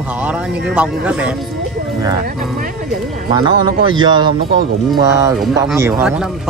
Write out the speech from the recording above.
Họ đó, nhưng cái bông rất đẹp. Dạ. Mà nó có dơ không? Nó có rụng bông nhiều không? Ít lắm.